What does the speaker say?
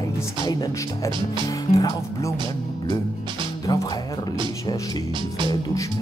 Weiß einen Stern, drauf Blumen blühen, drauf herrliche Schiffe durch.